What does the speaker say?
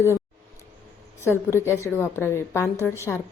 Sulphuric acid वापरावे. पाणथळ क्षार.